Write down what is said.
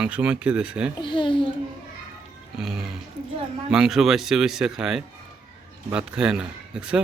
মাংস মাখিয়ে দিছে। মাংস বাইসে বাইসে খায়, ভাত খায় না, দেখছো?